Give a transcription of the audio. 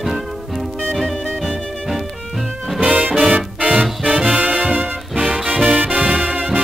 (no speech)